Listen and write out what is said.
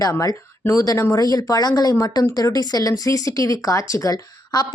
நூதன முறையில் பழங்களை மட்டும் திருடி செல்லும் சிசிடிவி காட்சிகள்.